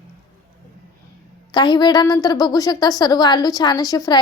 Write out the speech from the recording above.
काही वेळानंतर बघू शकता सर्व आलू छान असे फ्राय.